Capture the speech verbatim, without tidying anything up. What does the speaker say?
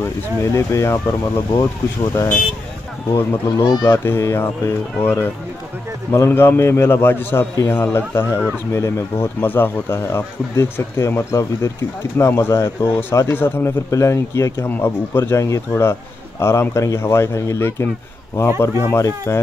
इस मेले पे यहाँ पर मतलब बहुत कुछ होता है, बहुत मतलब लोग आते हैं यहाँ पे। और मलनगांव में मेला बाजी साहब के यहाँ लगता है और इस मेले में बहुत मज़ा होता है। आप खुद देख सकते हैं मतलब इधर कि, कितना मज़ा है। तो साथ ही साथ हमने फिर प्लानिंग किया कि हम अब ऊपर जाएंगे, थोड़ा आराम करेंगे, हवाएं खाएंगे, लेकिन वहाँ पर भी हमारे फैन।